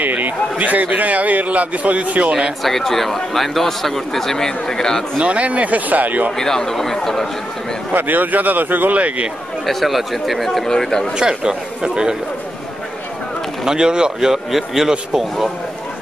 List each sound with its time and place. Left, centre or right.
0.0 s a man's voice: right
2.6 s a man's voice: centre
5.2 s speech: right
6.3 s a man's voice: centre
7.9 s a man's voice: right
9.7 s speech: centre
10.8 s a man's voice: centre
11.1 s speech: centre
13.7 s speech: centre
14.3 s speech: centre